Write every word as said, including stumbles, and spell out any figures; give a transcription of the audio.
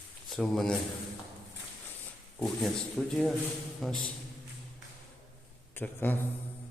Це в мене кухня-студія. Ось така.